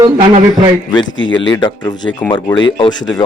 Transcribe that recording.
ನನ್ನ ಅಭಿಪ್ರಾಯ. ವೇದಿಕೆಯಲ್ಲಿ ಡಾಕ್ಟರ್ ವಿಜಯಕುಮಾರ್ ಗುಳಿ, ಔಷಧ.